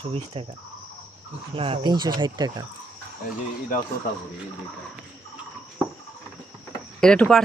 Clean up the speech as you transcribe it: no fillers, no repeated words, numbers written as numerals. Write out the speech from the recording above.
20 টাকা না, 360 টাকা। এই যে এটাও তোতাপুরি, এই যে এটা। এটা একটু।